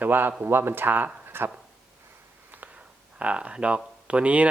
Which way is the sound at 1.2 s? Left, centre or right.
Right.